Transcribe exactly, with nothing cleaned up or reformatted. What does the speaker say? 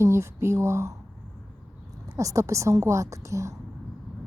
Nie wbiło, a stopy są gładkie.